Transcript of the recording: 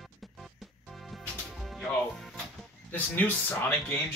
Yo, this new Sonic game.